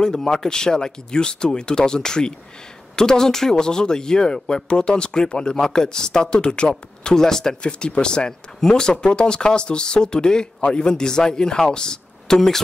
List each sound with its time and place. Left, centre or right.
0.0 s speech: centre